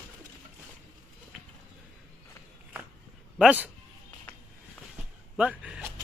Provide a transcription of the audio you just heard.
बस बस।